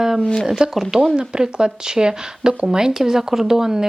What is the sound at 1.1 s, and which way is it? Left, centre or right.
Speech, centre.